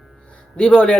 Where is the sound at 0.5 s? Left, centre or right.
Left.